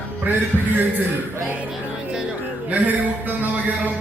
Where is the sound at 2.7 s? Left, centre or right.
Right.